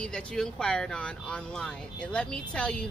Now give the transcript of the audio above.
That you inquired on online. And let me tell you,